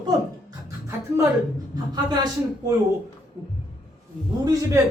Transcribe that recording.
번 같은 말을 하게 하시는 거요. 우리 집에.